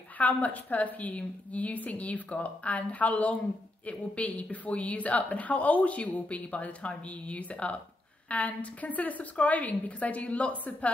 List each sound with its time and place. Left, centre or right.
0.2 s a woman's voice: left